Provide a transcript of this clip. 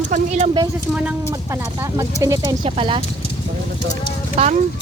Pang ilang beses mo nang magpanata, magpenitensya pala? Pang?